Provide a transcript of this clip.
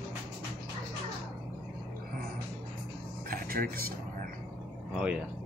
Patrick Star. Oh yeah.